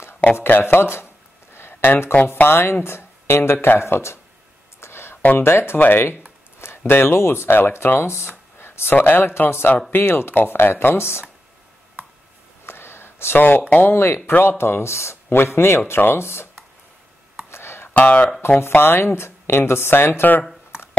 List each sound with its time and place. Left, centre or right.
0.4 s a sound: left
2.3 s speech: left
3.8 s speech: left
4.7 s a sound: left
5.4 s speech: left
8.5 s a sound: left
8.9 s speech: left
12.6 s a sound: left
13.7 s speech: left
13.9 s speech: left
17.5 s music: left
17.9 s speech: left
18.7 s speech: left